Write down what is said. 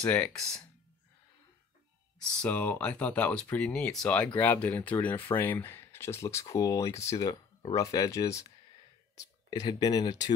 6. So I thought that was pretty neat. So I grabbed it and threw it in a frame. It just looks cool. You can see the rough edges. It had been in a tube.